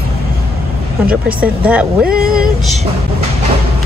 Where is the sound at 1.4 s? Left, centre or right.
Centre.